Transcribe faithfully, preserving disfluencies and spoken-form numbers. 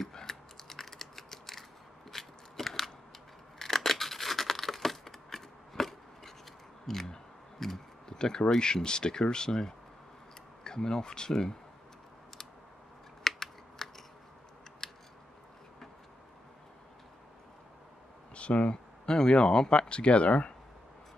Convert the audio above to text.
Yeah. The decoration stickers are coming off too. So there we are, back together.